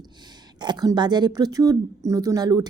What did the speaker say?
এখন বাজারে প্রচুর নতুন আলু উঠে।